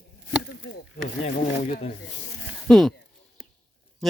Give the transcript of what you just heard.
นี่แย่งก็งูอยู่ตัวนี้